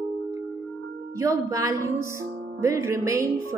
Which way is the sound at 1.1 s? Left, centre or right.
Centre.